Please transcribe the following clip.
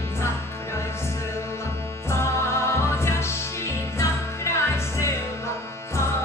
Na kraj sela, pa odjaši na kraj sela.